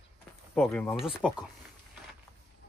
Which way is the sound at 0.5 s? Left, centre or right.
Centre.